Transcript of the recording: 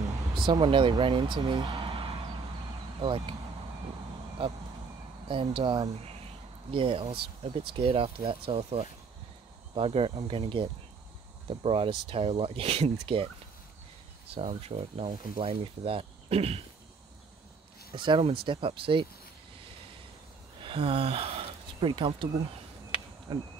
Someone nearly ran into me, like, up, and yeah, I was a bit scared after that, so I thought, bugger it, I'm going to get the brightest tail light you can get. So I'm sure no one can blame me for that. The Saddlemen step-up seat, it's pretty comfortable. And